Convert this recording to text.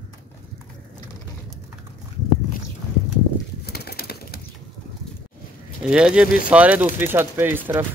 ये जी अभी सारे दूसरी छत पे इस तरफ।